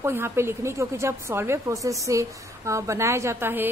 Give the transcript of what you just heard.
को यहाँ पे लिखनी, क्योंकि जब सॉल्वे प्रोसेस से बनाया जाता है।